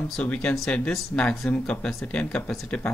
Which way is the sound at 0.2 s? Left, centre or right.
Centre.